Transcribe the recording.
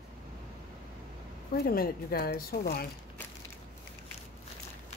Wait a minute, you guys. Hold on.